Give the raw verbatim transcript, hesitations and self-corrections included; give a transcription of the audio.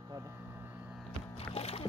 Pada.